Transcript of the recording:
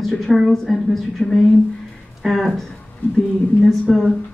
Mr. Charles and Mr. Germain at the NYSSBA